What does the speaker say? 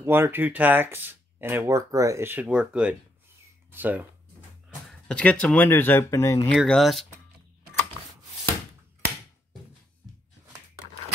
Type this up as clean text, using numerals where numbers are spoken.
One or two tacks and it worked great. It should work good. So let's get some windows open in here, guys.